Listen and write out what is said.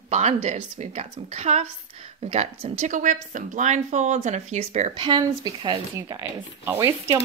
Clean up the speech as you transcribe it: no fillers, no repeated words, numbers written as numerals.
Bondage. So we've got some cuffs, we've got some tickle whips, some blindfolds, and a few spare pens because you guys always steal